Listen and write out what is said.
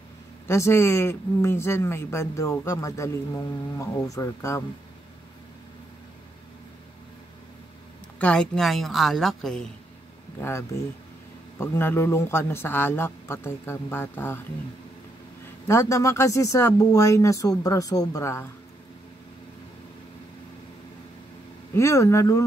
Kasi minsan may ibang droga, madali mong ma-overcome. Kahit nga yung alak eh. Grabe. Pag nalulung ka na sa alak, patay kang bata rin. Lahat naman kasi sa buhay na sobra-sobra, yun, nalulung.